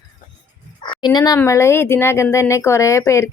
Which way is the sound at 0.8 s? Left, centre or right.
Left.